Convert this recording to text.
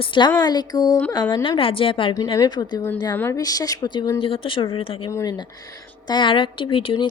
আসসালামু আলাইকুম, আমার নাম রাজিয়া পারভিন। আমি প্রতিবন্ধী। আমার বিশ্বাস প্রতিবন্ধকতা শরীরে থাকে, মনে না। তাই আরও একটি ভিডিও নিয়ে।